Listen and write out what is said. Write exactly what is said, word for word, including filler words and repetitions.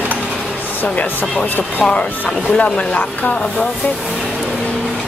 So we are supposed to pour some gula melaka above it.